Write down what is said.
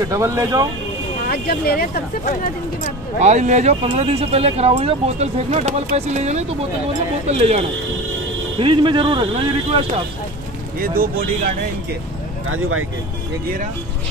Double ले जाओ। आज जब ले रहे हैं तब से 15 दिन की बात कर। आज ले जाओ, 15 दिन से पहले खराब हो जाए बोतल फेंकना, डबल पैसे ले जाना, तो बोतल के बदले बोतल ले जाना। फ्रिज में जरूर रखना, ये रिक्वेस्ट है आपसे। ये दो बॉडीगार्ड है इनके, राजू भाई के। ये घेरा।